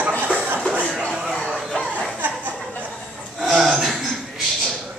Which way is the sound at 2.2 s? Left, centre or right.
Right.